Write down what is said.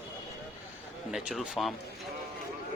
Natural farm.